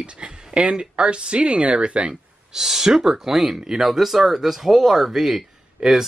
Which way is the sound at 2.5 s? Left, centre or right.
Centre.